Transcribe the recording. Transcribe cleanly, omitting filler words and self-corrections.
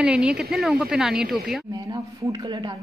लेनी है, कितने लोगों को पहनानी है टोपियाँ? मैं ना फूड कलर डालूँ।